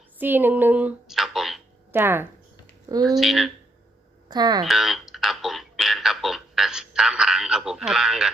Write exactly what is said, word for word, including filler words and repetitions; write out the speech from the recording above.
สี่หนึ่งหนึ่ง ครับผม จ้าอืม สี่หนึ่ง ค่ะ หนึ่งครับผมแมนครับผมแต่สามหางครับผม ค่ะ ล่างกัน